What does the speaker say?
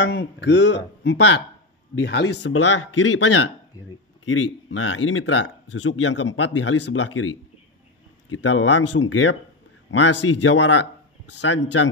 Yang keempat di halis sebelah kiri, Pak. Kiri. Nah, ini mitra, susuk yang keempat di halis sebelah kiri. Kita langsung gap, masih jawara sancang.